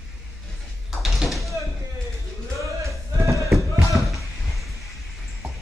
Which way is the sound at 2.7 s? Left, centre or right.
Right.